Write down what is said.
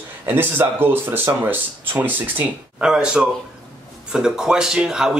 And this is our goals for the summer of 2016. All right, so for the question, how we